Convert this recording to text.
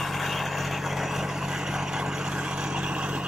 (no speech)